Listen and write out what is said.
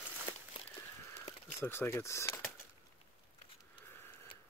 This looks like it's